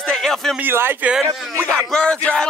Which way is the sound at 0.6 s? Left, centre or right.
Right.